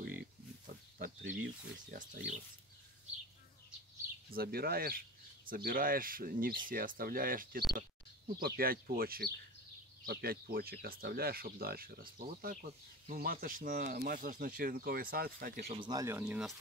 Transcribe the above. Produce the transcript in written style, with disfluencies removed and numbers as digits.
И под прививку, если остается. Забираешь, забираешь не все, оставляешь где-то, ну, по 5 почек, по 5 почек оставляешь, чтобы дальше росло. Вот так вот. Ну, маточно-черенковый сад, кстати, чтобы знали, он не настолько.